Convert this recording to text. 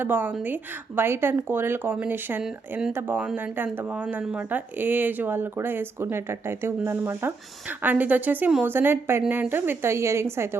బాగుంది. White and coral combination ఎంత బాగుందంటే అంత బాగుందనమాట. ఏ ఏజ్ వాళ్ళు కూడా వేసుకునేటట్టు అయితే ఉందనమాట. అండ్ ఇది వచ్చేసి moissanite pendant with ear rings అయితే.